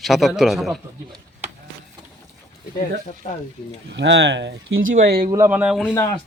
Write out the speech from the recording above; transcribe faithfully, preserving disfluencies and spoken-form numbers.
সাতাত্তর হাজার। সাতাত্তর, জি ভাই। হ্যাঁ, কিনছি ভাই এগুলা, মানে উনি না।